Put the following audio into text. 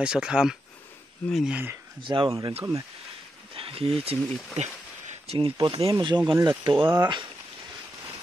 Saw thlam mai a ni hei zau ang reng khawp mai khi chingit te chingit pawh tlem azawng kan la tawh a.